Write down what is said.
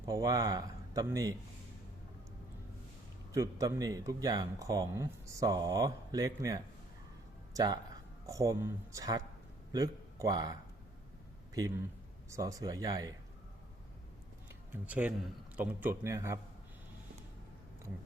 เพราะว่าตำหนิ จุดตำหนิทุกอย่างของสอเล็กเนี่ย จะคมชัดลึกกว่า พิมพ์สอเสือใหญ่ อย่างเช่นตรงจุดเนี่ยครับ ตรง